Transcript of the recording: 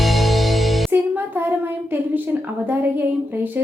Cinema താരമായും television അവതാരകയായും പ്രേക്ഷകർ.